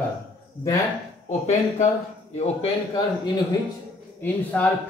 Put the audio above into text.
Then open curve, a open curve in which ends are.